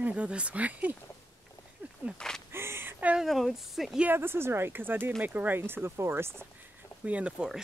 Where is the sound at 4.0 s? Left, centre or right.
Right.